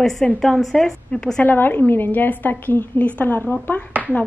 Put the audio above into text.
Pues entonces me puse a lavar y miren, ya está aquí lista la ropa. La